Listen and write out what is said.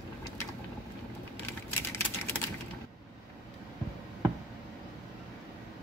(no speech)